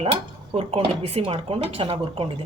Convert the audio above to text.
ಹುರ್ಕೊಂಡು ಬಿಸಿ ಮಾಡಿಕೊಂಡು ಚೆನ್ನಾಗಿ ಹುರ್ಕೊಂಡಿದ್ದೀನಿ.